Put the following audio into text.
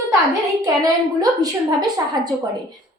তাদের এই ক্যানাইনগুলো ভীষণভাবে সাহায্য করে।